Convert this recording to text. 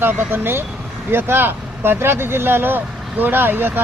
వ్యవస్థాపకుని. ఈ యొక్క భద్రాద్రి జిల్లాలో కూడా ఈ యొక్క